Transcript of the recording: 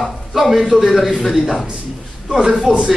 L'aumento delle tariffe dei taxi. Come se fosse